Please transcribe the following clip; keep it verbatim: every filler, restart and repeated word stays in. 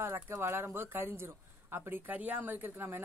ரெக்கை வளரும் போது கரிஞ்சிரும். அப்படி கரியாமல் இருக்கிறதுக்கு நம்ம என்ன